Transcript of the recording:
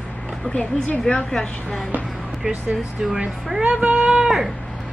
Okay, who's your girl crush then? Kristen Stewart forever!